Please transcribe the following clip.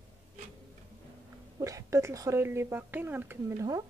والحبات الآخرين اللي باقين غنكملهم.